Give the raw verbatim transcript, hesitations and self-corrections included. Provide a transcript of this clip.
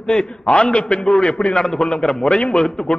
ஆண்கள் பெண்களோடு எப்படி நடந்து கொள்ளுங்கிற முறையும் வகுத்து.